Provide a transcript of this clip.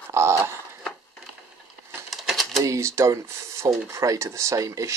These don't fall prey to the same issue.